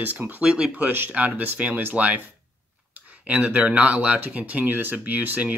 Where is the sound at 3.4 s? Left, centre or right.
Right.